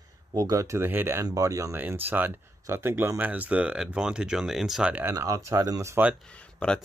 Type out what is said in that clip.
Will go to the head and body on the inside. So I think Loma has the advantage on the inside and outside in this fight. But I